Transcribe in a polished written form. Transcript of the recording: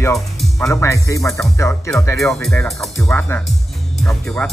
Và lúc này khi mà chọn chế độ stereo thì đây là cộng trừ bass nè, cộng trừ bass.